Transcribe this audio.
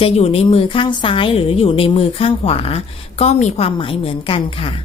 จะอยู่ในมือข้างซ้ายหรืออยู่ในมือข้างขวา ก็มีความหมายเหมือนกันค่ะ